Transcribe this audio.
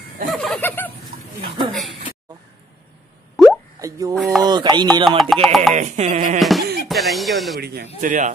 ஐயோ, கை நீள மாட்டுக்கே. சரி, நான் இங்க வந்து பிடிங்க, சரியா?